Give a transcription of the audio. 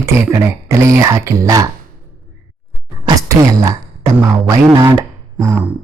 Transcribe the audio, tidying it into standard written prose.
ಕಡೆ ತಲೆಯೇ ಹಾಕಿಲ್ಲ. ಅಷ್ಟೇ ಅಲ್ಲ, ತಮ್ಮ ವಯನಾಡ್.